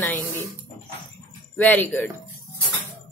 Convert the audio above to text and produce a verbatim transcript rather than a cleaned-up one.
बनाएंगे। Very good.